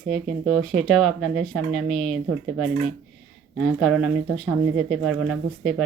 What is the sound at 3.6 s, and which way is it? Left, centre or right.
Speech, centre.